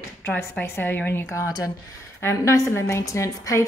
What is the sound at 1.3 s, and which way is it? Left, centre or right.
Speech, left.